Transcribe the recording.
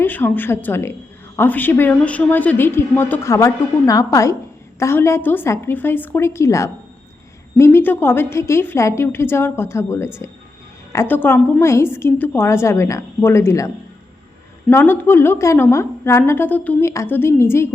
সংসার চলে। অফিসে বেরোনোর সময় যদি ঠিকমতো খাবারটুকু না পাই, তাহলে এত স্যাক্রিফাইস করে কী লাভ? মিমি তো কবে থেকেই ফ্ল্যাটে উঠে যাওয়ার কথা বলেছে। এত কম্প্রোমাইজ কিন্তু করা যাবে না, বলে দিলাম। ননদ বলল, কেন মা, রান্নাটা তো তুমি এতদিন নিজেই।